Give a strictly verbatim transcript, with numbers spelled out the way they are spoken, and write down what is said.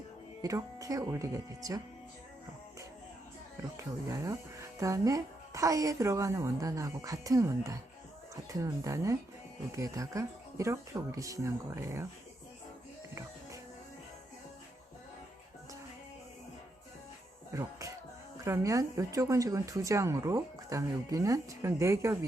이렇게 올리게 되죠. 이렇게 이렇게 올려요. 그 다음에 타이에 들어가는 원단하고 같은 원단, 같은 원단은 여기에다가 이렇게 올리시는 거예요. 이렇게. 자, 이렇게. 그러면 이쪽은 지금 두 장으로, 그 다음에 여기는 지금 네 겹이.